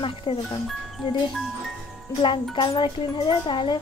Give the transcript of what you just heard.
মাখতে দেবেন। যদি গালমারা ক্লিন হয়ে যায় তাহলে।